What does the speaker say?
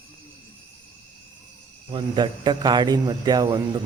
ಒಂದು ದಟ್ಟ ಕಾಡಿನ ಮಧ್ಯ ಒಂದು.